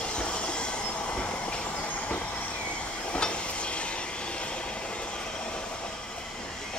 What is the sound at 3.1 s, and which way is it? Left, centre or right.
Train, left.